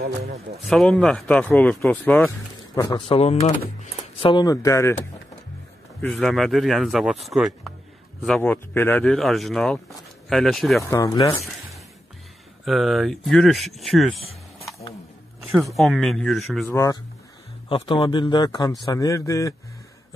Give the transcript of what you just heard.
Salonuna daxil oluruq dostlar. Baxaq salonuna. Salonu dəri üzləmədir, yəni zavodskoy. Zavod belədir, orijinal. Əyləşirik avtomobilə. Yürüyüş 210 min yürüşümüz var. Avtomobildə kondisionerdir.